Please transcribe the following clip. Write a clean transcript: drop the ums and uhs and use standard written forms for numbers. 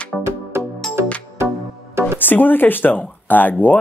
Segunda questão, agora